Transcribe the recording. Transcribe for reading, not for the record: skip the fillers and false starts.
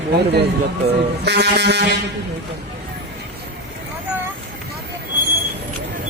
Bore bus ಬತ್ತು.